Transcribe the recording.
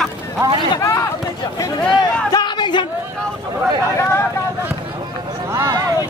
जा।